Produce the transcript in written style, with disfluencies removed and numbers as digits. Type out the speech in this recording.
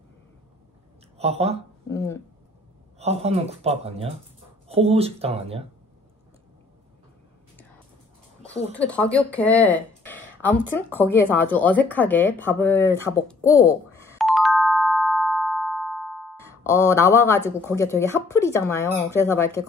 화화? 응. 화화는 국밥 아니야? 호호식당 아니야? 그거 어떻게 다 기억해. 아무튼 거기에서 아주 어색하게 밥을 다 먹고 나와가지고 거기가 되게 핫플이잖아요. 그래서 막 이렇게.